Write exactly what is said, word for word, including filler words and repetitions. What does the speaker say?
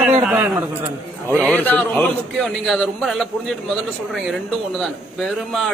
அவர் அவர் அதேதான் ரொம்ப முக்கியம். நீங்க அதை ரொம்ப நல்லா புரிஞ்சுட்டு முதல்ல சொல்றீங்க. ரெண்டும் ஒண்ணுதான். பெருமாள்.